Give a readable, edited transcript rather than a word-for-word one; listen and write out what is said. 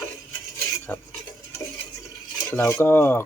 ครับ เราก็